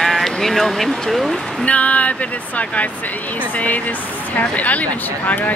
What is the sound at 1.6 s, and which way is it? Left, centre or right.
Speech, left.